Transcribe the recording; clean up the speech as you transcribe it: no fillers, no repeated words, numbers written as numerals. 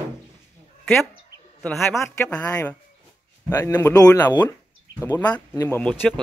Kép, tức là hai bát, kép là hai mà. Đấy, nên một đôi là 4, là 4 bát, nhưng mà một chiếc.